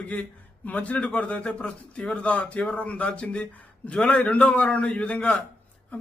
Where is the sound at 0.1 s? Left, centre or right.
Left.